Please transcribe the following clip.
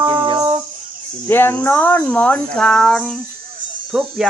เตียงนอนหมอนข้าง ทุกอย่